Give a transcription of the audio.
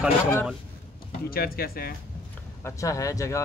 College का माहौल? Teachers कैसे हैं? अच्छा है, जगह।